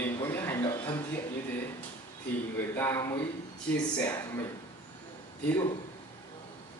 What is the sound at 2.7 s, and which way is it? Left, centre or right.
Speech, centre.